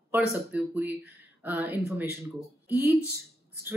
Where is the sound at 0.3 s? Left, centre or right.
Centre.